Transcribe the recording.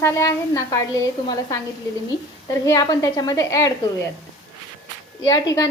मसाले आहेत ना काढलेले, तुम्हाला सांगितलेले मी, तर हे आपण त्याच्यामध्ये ॲड करूयात. या ठिकाणी.